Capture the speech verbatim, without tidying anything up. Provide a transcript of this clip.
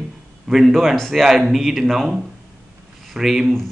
window and say I need now frame.